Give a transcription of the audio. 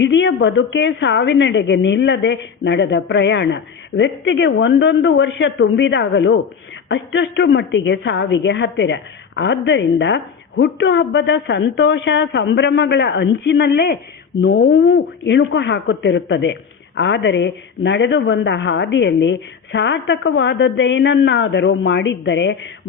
ಇಡೀ ಬದುಕೇ ಸಾವಿನೆಡೆಗೆ ನಿಲ್ಲದೆ ನಡೆದ ಪ್ರಯಾಣ. ವ್ಯಕ್ತಿಗೆ ಒಂದೊಂದು ವರ್ಷ ತುಂಬಿದಾಗಲೂ ಅಷ್ಟಷ್ಟು ಮಟ್ಟಿಗೆ ಸಾವಿಗೆ ಹತ್ತಿರ. ಆದ್ದರಿಂದ ಹುಟ್ಟುಹಬ್ಬದ ಸಂತೋಷ ಸಂಭ್ರಮಗಳ ಅಂಚಿನಲ್ಲೇ ನೋವು ಇಣುಕು ಹಾಕುತ್ತಿರುತ್ತದೆ. ಆದರೆ ನಡೆದು ಬಂದ ಹಾದಿಯಲ್ಲಿ ಸಾರ್ಥಕವಾದದ್ದೇನನ್ನಾದರೂ ಮಾಡಿದ್ದರೆ.